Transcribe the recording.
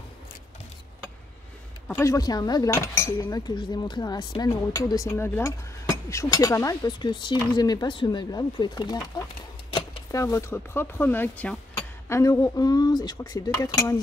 Après, je vois qu'il y a un mug là. C'est les mugs que je vous ai montré dans la semaine, le retour de ces mugs là. Et je trouve que c'est pas mal parce que si vous aimez pas ce mug là, vous pouvez très bien, hop, faire votre propre mug. Tiens, 1,11 € et je crois que c'est 2,99.